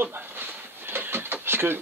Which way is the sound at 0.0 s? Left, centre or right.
Right.